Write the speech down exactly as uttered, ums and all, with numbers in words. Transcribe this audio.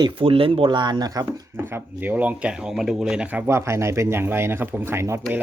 Full range โบราณนะครับนะครับ เดี๋ยวลองแกะออกมาดูเลยนะครับ ว่าภายในเป็นอย่างไรนะครับ ผมไขน็อตไว้แล้ว